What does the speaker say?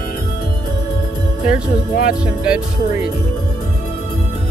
They're just watching the tree.